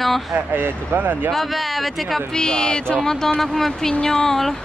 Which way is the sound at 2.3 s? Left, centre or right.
Left.